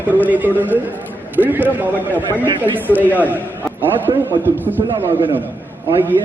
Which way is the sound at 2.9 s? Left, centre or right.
Left.